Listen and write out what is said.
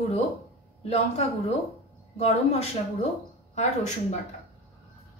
গুঁড়ো, লঙ্কা গুঁড়ো, গরম মশলা গুঁড়ো আর রসুন বাটা।